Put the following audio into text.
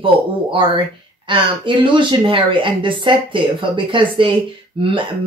Who are illusionary and deceptive because they